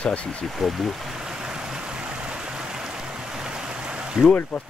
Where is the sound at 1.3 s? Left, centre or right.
Centre.